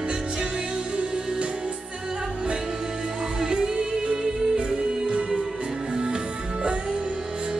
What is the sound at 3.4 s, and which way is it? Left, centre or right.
Music, right.